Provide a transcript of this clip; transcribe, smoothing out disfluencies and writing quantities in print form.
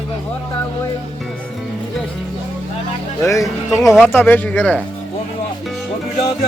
এই তোমার হতা বেশি করে।